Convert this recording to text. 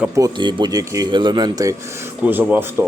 Капот і будь-які елементи кузова авто.